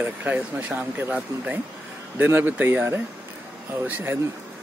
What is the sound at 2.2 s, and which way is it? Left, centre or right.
Speech, right.